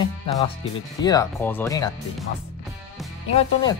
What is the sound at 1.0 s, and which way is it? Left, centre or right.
Speech, centre.